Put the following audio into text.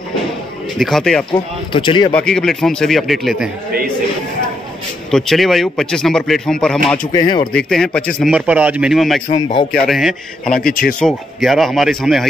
दिखाते हैं आपको। तो चलिए बाकी के प्लेटफॉर्म से भी अपडेट लेते हैं। तो चलिए भाई 25 नंबर प्लेटफॉर्म पर हम आ चुके हैं और देखते हैं 25 नंबर पर आज मिनिमम मैक्सिमम भाव क्या रहे हैं। हालांकि 611 हमारे सामने।